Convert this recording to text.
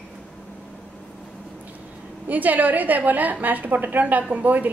ഇനി ചിലവർ ഇതേപോലെ മാഷ്ഡ് പൊട്ടറ്റോ ഉണ്ടാക്കുമ്പോൾ ഇതിൽ